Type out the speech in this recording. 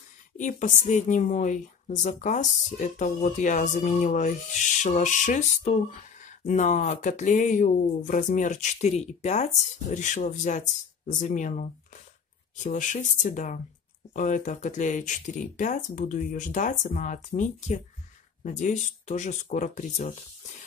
И последний мой заказ. Это вот я заменила шилашисту на котлею в размер 4,5. Решила взять замену хилошисте, да. Это котлея 4,5. Буду ее ждать. Она от Микки. Надеюсь, тоже скоро придет.